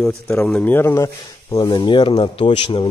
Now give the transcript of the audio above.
Делать это равномерно, планомерно, точно.